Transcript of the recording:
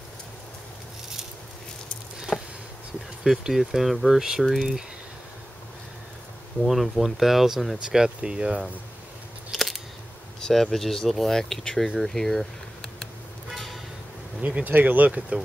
50th anniversary, 1 of 1,000. It's got the Savage's little AccuTrigger here, and you can take a look at the